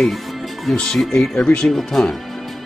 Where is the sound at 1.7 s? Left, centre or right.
Centre.